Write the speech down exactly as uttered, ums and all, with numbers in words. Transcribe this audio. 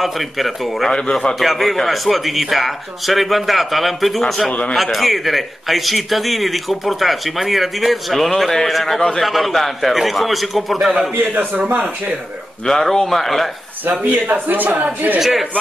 Altro imperatore che aveva una sua dignità, sarebbe andato a Lampedusa a chiedere ai cittadini di comportarsi in maniera diversa. L'onore era una cosa importante a Roma e di come si comportava Beh, la lui. Pietas romana c'era però. La Roma, la, la Pietas romana c'era. Certo.